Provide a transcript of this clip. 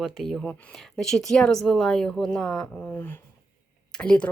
Його. Значить, я розвела його на літр.